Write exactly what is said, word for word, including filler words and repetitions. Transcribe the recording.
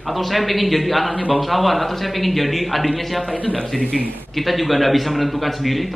Atau saya pengen jadi anaknya bangsawan, atau saya pengen jadi adiknya siapa, itu nggak bisa dipilih. Kita juga nggak bisa menentukan sendiri.